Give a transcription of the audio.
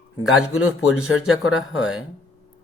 গাছগুলোর পরিচর্যা করা হয়।